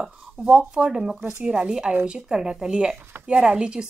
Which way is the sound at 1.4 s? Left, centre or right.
Centre.